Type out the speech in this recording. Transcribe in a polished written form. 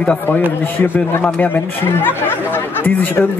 Wieder freue, wenn ich hier bin, immer mehr Menschen, die sich irgendwie